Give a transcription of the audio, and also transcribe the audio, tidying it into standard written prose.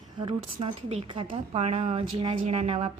Roots નથી દેખાતા, પણ ઝીણા ઝીણા નવા.